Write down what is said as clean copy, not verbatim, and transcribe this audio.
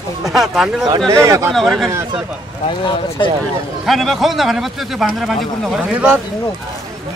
धन्यवाद। खाने भए खाऊ, नखाने भए त्यो भान्जा मान्छे कुरो नगर। धन्यवाद।